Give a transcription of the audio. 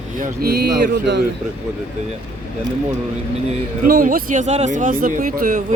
Я ж не І знав, що ви Рудан. приходите. Я не можу мені робити. Ну, ось я зараз вас запитую. Ви